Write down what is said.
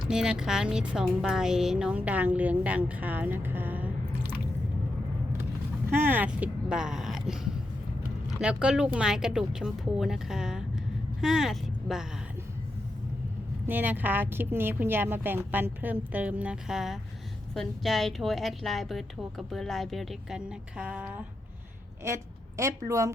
นี่นะคะมีสองใบน้องด่างเหลืองด่างขาวนะคะ50 บาท แล้วก็ลูกไม้กระดูกชมพูนะคะ50 บาท นี่นะคะ คลิปนี้คุณยายมาแบ่งปันเพิ่มเติมนะคะ สนใจโทร add ไลน์เบอร์โทรกับเบอร์ไลน์เบอร์ด้วยกันนะคะ S F รวม